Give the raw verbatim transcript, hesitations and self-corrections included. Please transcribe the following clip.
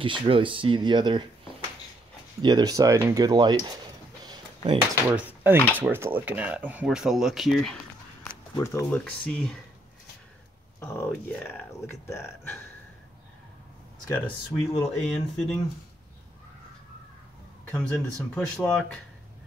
You should really see the other the other side in good light. I think it's worth I think it's worth looking at. Worth a look here. Worth a look see. Oh yeah, look at that. It's got a sweet little A N fitting. Comes into some push lock.